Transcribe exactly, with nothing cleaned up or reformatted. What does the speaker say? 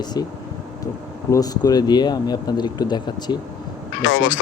তো ক্লোজ করে দিয়ে আমি আপনাদের একটু দেখাচ্ছি। অবস্থা।